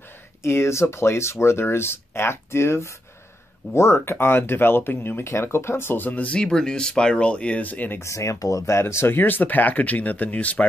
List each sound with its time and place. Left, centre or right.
0.4 s speech: left
8.0 s speech: left